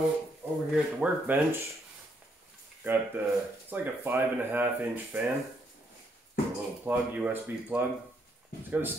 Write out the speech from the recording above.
Over here at the workbench, got the, it's like a 5.5 inch fan, a little plug, USB plug. It's got a